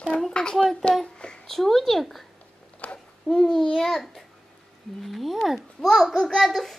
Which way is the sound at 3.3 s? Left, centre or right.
Centre.